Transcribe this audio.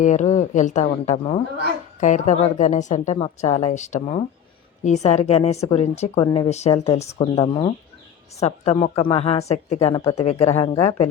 Year వెళ్తూ ఉంటాము. ఖైరతాబాద్ గణేష్ అంటే మాకు చాలా ఇష్టము. ఈసారి గణేష్ గురించి కొన్ని విషయాలు తెలుసుకుందాము. సప్తముఖ మహాశక్తి గణపతి విగ్రహంగా.